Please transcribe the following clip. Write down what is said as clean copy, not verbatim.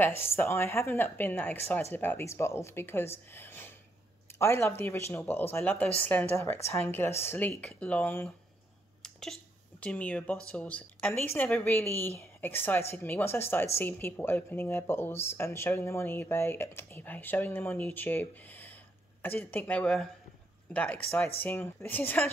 That I haven't been that excited about these bottles because I love the original bottles. I love those slender, rectangular, sleek, long, just demure bottles. And these never really excited me. Once I started seeing people opening their bottles and showing them on eBay, showing them on YouTube, I didn't think they were that exciting. This is